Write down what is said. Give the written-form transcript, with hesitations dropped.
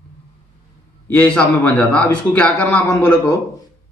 ये हिसाब में बन जाता। अब इसको क्या करना अपन बोले तो।